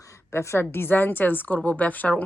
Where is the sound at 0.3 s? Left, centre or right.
Left.